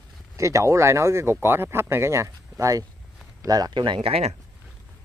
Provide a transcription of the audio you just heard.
Cái chỗ lại nói cái cục cỏ thấp thấp này cả nhà. Đây, lại đặt chỗ này một cái nè.